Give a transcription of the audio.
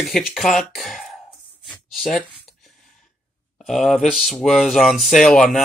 Hitchcock set. This was on sale on